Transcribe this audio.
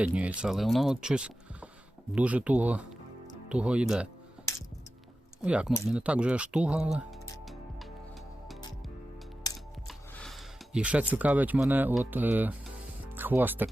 З'єднується, але воно от щось дуже туго, туго йде. Ну як, ну не так вже аж туго, але. І ще цікавить мене от хвостик.